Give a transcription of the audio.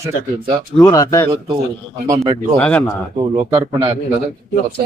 ಇವತ್ತು ನಮ್ಮ ಮೆಟ್ರೋ ಲೋಕಾರ್ಪಣೆ ಆಗ್ತದೆ.